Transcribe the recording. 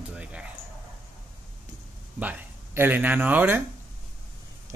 De caer. Vale, el enano ahora.